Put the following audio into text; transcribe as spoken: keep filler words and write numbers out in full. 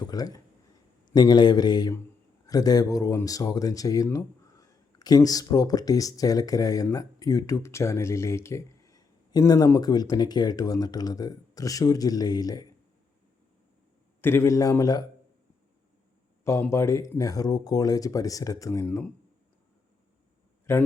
സുഹൃത്തുക്കളെ, നിങ്ങളേവരെയും ഹൃദയപൂർവ്വം സ്വാഗതം ചെയ്യുന്നു കിങ്സ് പ്രോപ്പർട്ടീസ് ചേലക്കര എന്ന യൂട്യൂബ് ചാനലിലേക്ക്. ഇന്ന് നമുക്ക് വിൽപ്പനയ്ക്കായിട്ട് വന്നിട്ടുള്ളത് തൃശ്ശൂർ ജില്ലയിലെ തിരുവില്വാമല പാമ്പാടി നെഹ്റു കോളേജ് പരിസരത്ത് നിന്നും.